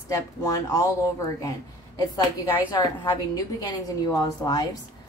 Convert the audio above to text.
Step one all over again. It's like you guys are having new beginnings in you all's lives.